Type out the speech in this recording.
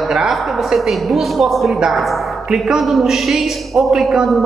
Gráfica, você tem duas possibilidades, clicando no X ou clicando